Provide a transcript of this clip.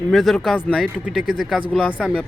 Major কাজ নাই, টুকিটাকি যে কাজগুলো আছে আমি।